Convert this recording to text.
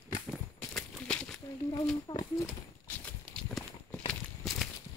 Dikit ko yung dinosaur.